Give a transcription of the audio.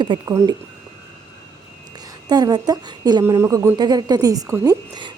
పెట్టుకోండి. తర్వాత ఇలా మనం ఒక గుంట గరిటె తీసుకొని.